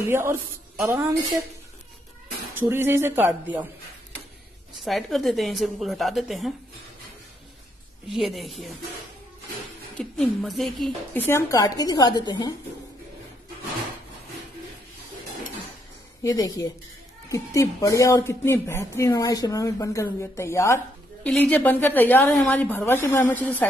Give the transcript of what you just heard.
लिया और आराम से छुरी से इसे काट दिया। साइड कर देते हैं इसे, बिल्कुल हटा देते हैं। ये देखिए कितनी मजे की, इसे हम काट के दिखा देते हैं। ये देखिए कितनी बढ़िया और कितनी बेहतरीन हमारी शिमला मिर्च बनकर हुई है तैयार। ये लीजिए बनकर तैयार है हमारी भरवा शिमला मिर्च। इसे।